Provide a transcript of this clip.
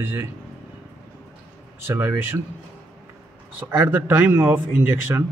Is a salivation. So at the time of injection,